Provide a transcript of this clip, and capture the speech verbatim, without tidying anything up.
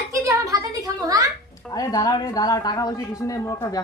কি দিয়ে আমার ভাত খামো? হ্যাঁ। আরে দাঁড়াও রে দাঁড়াও, টাকা পয়সা কিছু নেই, মোর একটা।